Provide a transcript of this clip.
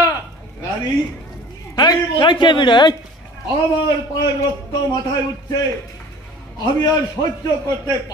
রানী, আমার পায়ের রক্ত মাথায় উঠছে, আমি আর সহ্য করতে।